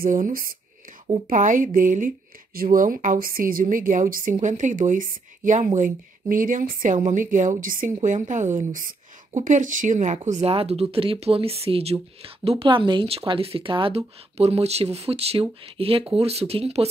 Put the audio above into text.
Anos, o pai dele, João Alcísio Miguel, de 52, e a mãe, Miriam Selma Miguel, de 50 anos. Cupertino é acusado do triplo homicídio, duplamente qualificado por motivo fútil e recurso que